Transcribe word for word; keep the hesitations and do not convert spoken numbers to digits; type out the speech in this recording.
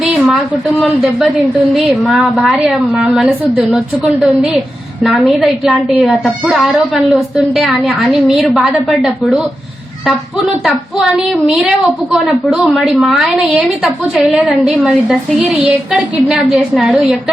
మా కుటుంబం దెబ్బతింటుంది, మా భార్య మా మనసు నొచ్చుకుంటుంది, నా మీద ఇట్లాంటి తప్పుడు ఆరోపణలు వస్తుంటే అని అని మీరు బాధపడ్డప్పుడు, తప్పును తప్పు అని మీరే ఒప్పుకోనప్పుడు, మరి మా ఆయన ఏమీ తప్పు చేయలేదండి. మరి దస్తగిరి ఎక్కడ కిడ్నాప్ చేసినాడు, ఎక్కడ?